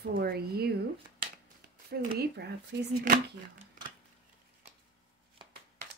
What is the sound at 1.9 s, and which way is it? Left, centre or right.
Speech, right.